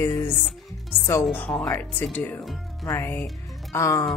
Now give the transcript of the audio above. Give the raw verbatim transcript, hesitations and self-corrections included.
Is so hard to do, right? Um,